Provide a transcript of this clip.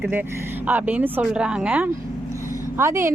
இருக்குது அப்படின்னு சொல்கிறாங்க. அது.